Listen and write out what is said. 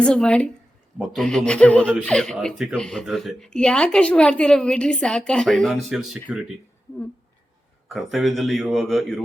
ಮಾಡಿ. ಮತ್ತೊಂದು ಮುಖ್ಯವಾದ ವಿಷಯ ಆರ್ಥಿಕ ಭದ್ರತೆ. ಯಾಕಷ್ಟು ಮಾಡ್ತೀರ ಬಿಡ್ರಿ, ಸಾಕ. Financial security. ಕರ್ತವ್ಯದಲ್ಲಿ ಇರುವಾಗ ಇರುವ.